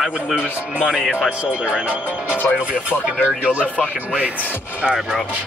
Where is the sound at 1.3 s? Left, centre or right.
Right.